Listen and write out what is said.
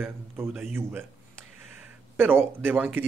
proprio da Juve. Però devo anche dire.